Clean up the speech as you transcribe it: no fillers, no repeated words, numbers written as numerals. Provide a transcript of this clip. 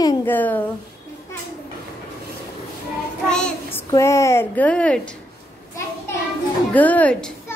Triangle. Square. Good. Good.